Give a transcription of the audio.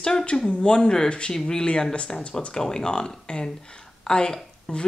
Start to wonder if she really understands what's going on. And I